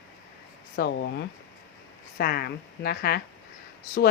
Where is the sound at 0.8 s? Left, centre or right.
Left.